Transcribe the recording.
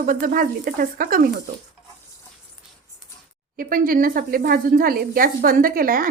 सोबत जर भाजली तर ठसका कमी होतो. हे पण जिन्नस आपले भाजून झालेत. गॅस बंद केलाय.